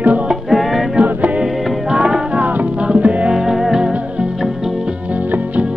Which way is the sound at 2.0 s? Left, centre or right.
Right.